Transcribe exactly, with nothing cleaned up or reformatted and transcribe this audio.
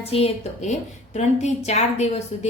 છીએ તો એ ત્રણથી ચાર દિવસ સુધી.